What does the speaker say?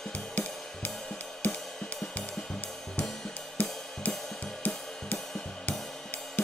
(no speech)